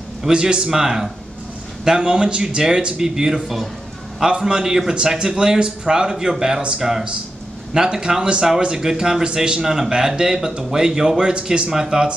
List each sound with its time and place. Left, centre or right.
0.3 s speech: right